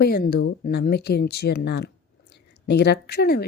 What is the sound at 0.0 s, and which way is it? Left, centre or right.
Speech, left.